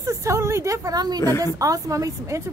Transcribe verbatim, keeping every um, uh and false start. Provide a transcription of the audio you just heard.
This is totally different. I mean, that's awesome. I made some.